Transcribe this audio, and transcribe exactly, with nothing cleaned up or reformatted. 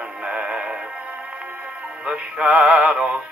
The shadows.